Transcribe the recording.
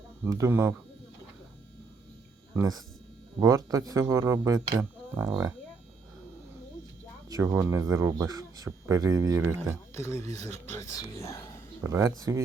Думав, не варто цього робити, але чого не зробиш, щоб перевірити. Телевізор працює. Працює.